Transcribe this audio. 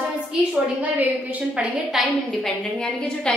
हम इसकी Schrödinger wave equation पढ़ेंगे टाइम इंडिपेंडेंट, यानी कि जो टाइम।